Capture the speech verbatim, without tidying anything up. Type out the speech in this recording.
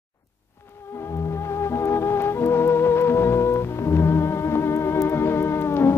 (no speech)